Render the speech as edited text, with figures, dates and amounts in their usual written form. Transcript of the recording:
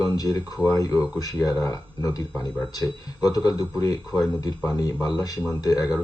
গঞ্জের খোয়াই ও কুশিয়ারা নদীর পানি বাড়ছে। গতকাল দুপুরে খোয়াই নদীর পানি বাল্লা সীমান্তে 11।